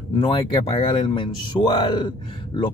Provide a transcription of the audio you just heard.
No hay que pagar el mensual, los